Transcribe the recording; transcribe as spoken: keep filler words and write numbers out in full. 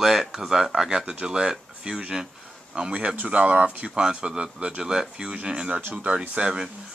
Gillette, because I, I got the Gillette Fusion. Um, we have two dollar off coupons for the, the Gillette Fusion, and they're two thirty-seven.